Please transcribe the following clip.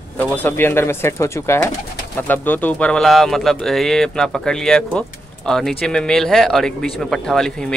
तो वो सब भी अंदर में सेट हो चुका है। मतलब दो तो ऊपर वाला मतलब ये अपना पकड़ लिया है खोप, और नीचे में मेल है और एक बीच में पट्ठा वाली फीमेल।